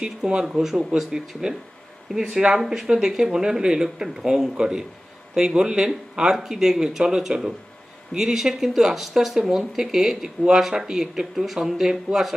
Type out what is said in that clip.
কুমার ঘোষও উপস্থিত ছিলেন। তিনি শ্রীরামকৃষ্ণ দেখে মনে হলো এ লোকটা ঢং করে, তাই বললেন, আর কি দেখবে, চলো চলো। গিরিশের কিন্তু আস্তে আস্তে মন থেকে যে কুয়াশাটি, একটু একটু সন্দেহের কুয়াশা।